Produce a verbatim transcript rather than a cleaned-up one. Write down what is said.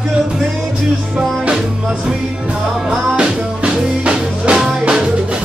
Of nature's fire, my sweetheart, my complete desire.